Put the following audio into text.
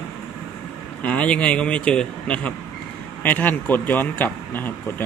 หายังไงก็ไม่เจอนะครับ ให้ท่านกดย้อนกลับนะครับ กดย้อน